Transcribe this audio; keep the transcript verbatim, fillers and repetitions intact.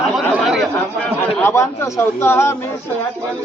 आबांचा स्वतः मी या ठिकाणी.